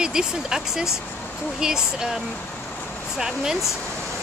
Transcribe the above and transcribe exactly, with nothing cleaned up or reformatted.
Different access to his um, fragments.